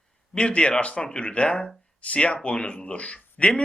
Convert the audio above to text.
Bir diğer arslan türü de siyah boynuzludur. Demir.